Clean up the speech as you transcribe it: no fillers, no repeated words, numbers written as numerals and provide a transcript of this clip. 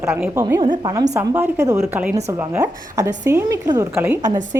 எப்போவுமே வந்து பணம் சம்பாதிக்கிறது ஒரு கலைன்னு சொல்லுவாங்க, அதை சேமிக்கிறது ஒரு கலை. அந்த